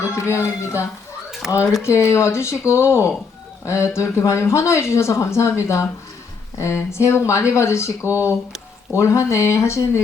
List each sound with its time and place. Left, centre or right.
0.0 s a sound: left
1.4 s speech: centre
1.8 s speech: left
8.0 s speech: right
8.9 s speech: left